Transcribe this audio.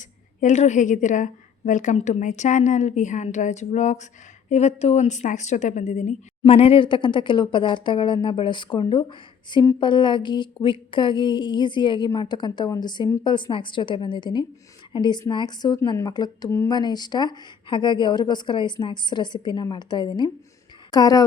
ಎಲ್ಲರೂ ಹೇಗಿದ್ದೀರಾ? Welcome to my channel Vihaan Raj vlogs. ಇವತ್ತು ಒಂದು ಸ್ನ್ಯಾಕ್ಸ್ ಜೊತೆ ಬಂದಿದ್ದೀನಿ. ಮನೇಲಿರ್ತಕ್ಕಂಥ ಕೆಲವು ಪದಾರ್ಥಗಳನ್ನು ಬಳಸ್ಕೊಂಡು ಸಿಂಪಲ್ಲಾಗಿ, ಕ್ವಿಕ್ಕಾಗಿ, ಈಸಿಯಾಗಿ ಮಾಡ್ತಕ್ಕಂಥ ಒಂದು ಸಿಂಪಲ್ ಸ್ನ್ಯಾಕ್ಸ್ ಜೊತೆ ಬಂದಿದ್ದೀನಿ. ಆ್ಯಂಡ್ ಈ ಸ್ನ್ಯಾಕ್ಸು ನನ್ನ ಮಕ್ಳಿಗೆ ತುಂಬಾ ಇಷ್ಟ. ಹಾಗಾಗಿ ಅವರಿಗೋಸ್ಕರ ಈ ಸ್ನ್ಯಾಕ್ಸ್ ರೆಸಿಪಿನ ಮಾಡ್ತಾಯಿದ್ದೀನಿ. ಖಾರ.